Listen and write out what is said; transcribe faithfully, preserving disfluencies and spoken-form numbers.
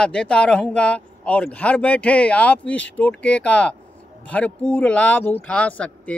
देता रहूँगा और घर बैठे आप इस टोटके का भरपूर लाभ उठा सकते।